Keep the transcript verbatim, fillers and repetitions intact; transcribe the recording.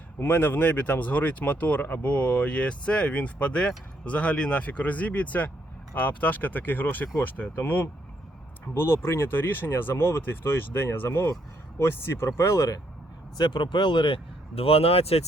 У мене в небі там згорить мотор або Е С Ц, він впаде, взагалі нафіг розіб'ється, а пташка такі гроші коштує. Тому було прийнято рішення замовити, в той ж день я замовив ось ці пропелери. Це пропелери дванадцять.